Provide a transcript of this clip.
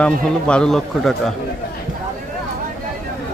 দাম হলো 12 লক্ষ টাকা।